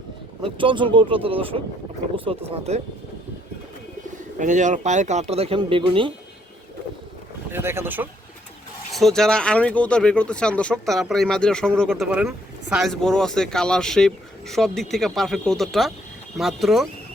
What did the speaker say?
অনেক চঞ্চল কবুতর তো দর্শক, আপনারা বুঝতে পারতেছেন হাতে। এই যে আর পায়ের কালারটা দেখেন বেগুনি, এটা দেখেন দর্শক। সো যারা আর্মি কবুতর বের করতে চান দর্শক, তারা আপনারা এই মাদিরা সংগ্রহ করতে পারেন। সাইজ বড় আছে, কালার শেপ সব দিক থেকে পারফেক্ট কবুতরটা। মাত্র